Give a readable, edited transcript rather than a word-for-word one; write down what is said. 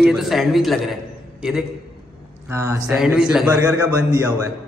ये तो सैंडविच लग रहा है, ये देख। हाँ, सैंडविच लग रहा है। बर्गर का बन दिया हुआ है।